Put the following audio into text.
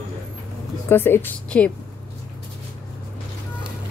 Because it's cheap.